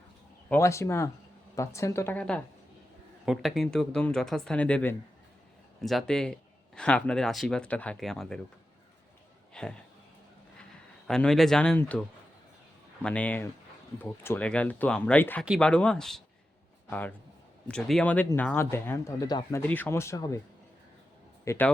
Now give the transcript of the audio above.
ও মাসিমা, পাচ্ছেন তো টাকাটা? ভোটটা কিন্তু একদম যথাস্থানে দেবেন, যাতে আপনাদের আশীর্বাদটা থাকে আমাদের উপর। হ্যাঁ, আর নইলে জানেন তো, মানে ভোট চলে গেলে তো আমরাই থাকি 12 মাস। আর যদি আমাদের না দেন তাহলে তো আপনাদেরই সমস্যা হবে। এটাও।